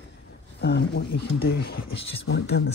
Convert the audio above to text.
What you can do is just wipe down the